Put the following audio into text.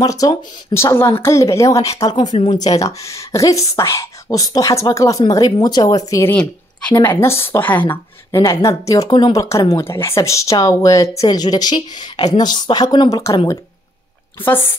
مرتو ان شاء الله نقلب عليها وغنحطها لكم في المنتدى. غير في السطح، والسطوحه تبارك الله في المغرب متوفرين، حنا ما عندناش السطوحه هنا لأن عندنا الديور كلهم بالقرمود على حساب الشتاء والثلج وداكشي، عندنا السطوحه كلهم بالقرمود.